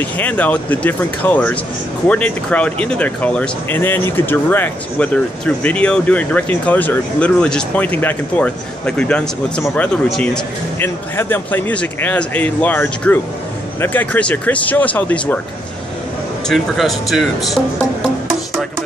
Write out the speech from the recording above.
Hand out the different colors, coordinate the crowd into their colors, and then you could direct, whether through video, directing colors, or literally just pointing back and forth, like we've done with some of our other routines, and have them play music as a large group. And I've got Chris here. Chris, show us how these work. Tune percussion tubes. Strike them.